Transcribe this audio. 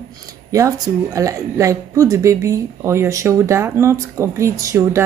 You have to like put the baby on your shoulder, not complete shoulder.